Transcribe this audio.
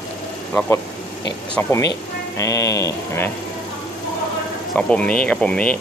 เรากด สองปุ่มนี้ เห็นไหม สองปุ่มนี้กับปุ่มนี้